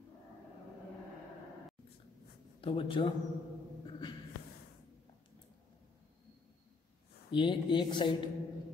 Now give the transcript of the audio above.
तो बच्चों ये एक साइड।